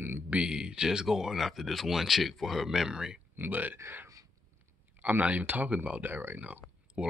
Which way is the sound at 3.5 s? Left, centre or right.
Right.